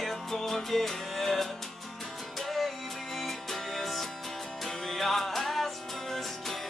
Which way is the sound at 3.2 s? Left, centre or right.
Centre.